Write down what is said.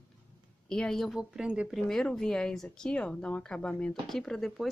E aí, eu vou prender primeiro o viés aqui, ó, dar um acabamento aqui, pra depois